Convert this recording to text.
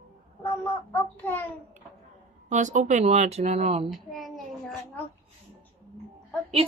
Mama, open. Must open what? No. No. It's